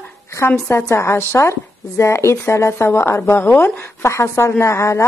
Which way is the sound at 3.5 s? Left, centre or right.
Left.